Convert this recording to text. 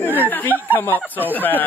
Your feet come up so fast.